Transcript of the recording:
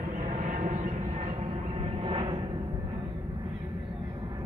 (no speech)